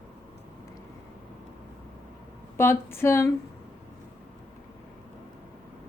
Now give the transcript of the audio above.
Battım.